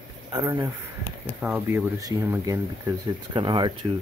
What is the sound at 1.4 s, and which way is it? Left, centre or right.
Speech, centre.